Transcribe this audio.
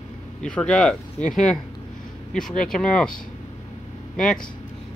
You forgot. Yeah, you forgot your mouse. Max.